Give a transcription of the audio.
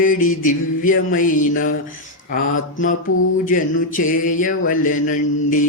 దివ్యమైన ఆత్మ పూజను చేయవలెనండి.